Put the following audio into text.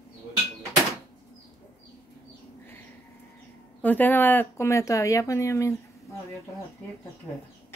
Usted no va a comer todavía, pues, ni a mí. No, de otros artistas que.